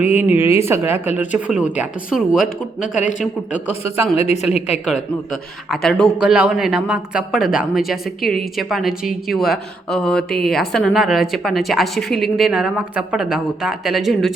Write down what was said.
निळी सगळ्या कलरचे फुलं होते. आता सुरुवात कुठनं करायची आणि कुठं कसं चांगलं दिसेल हे काही कळत नव्हतं. आता डोकं लावून आहे ना मागचा पडदा, म्हणजे असं केळीच्या पानाची किंवा ते असं ना नारळाच्या पानाची अशी फिलिंग देणारा मागचा पडदा होता. त्याला झेंडू.